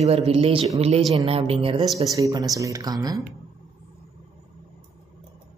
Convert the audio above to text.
Your village என்ன அப்படிங்கிறத specify பண்ண சொல்லியிருக்காங்க.